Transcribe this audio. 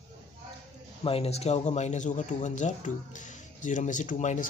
Minus क्या होगा, minus होगा 2 1 ज़ा 2, 0 में से 2 माइनस।